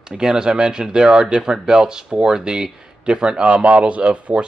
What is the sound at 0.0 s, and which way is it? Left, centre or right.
Speech, centre.